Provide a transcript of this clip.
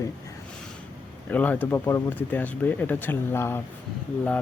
এগুলো হয়তো বা পরবর্তীতে আসবে। এটা হচ্ছে লাভ। লাভ।